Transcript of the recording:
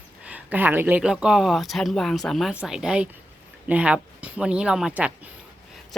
กระถางเล็กๆ แล้วก็ชั้นวางสามารถใส่ได้ นะครับ วันนี้เรามาจัด